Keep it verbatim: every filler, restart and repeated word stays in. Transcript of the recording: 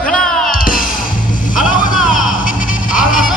A la una, a las